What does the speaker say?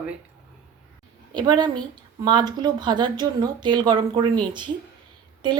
এবার আমি মাছগুলো ভাজার জন্য তেল গরম করে নিয়েছি। তেলে।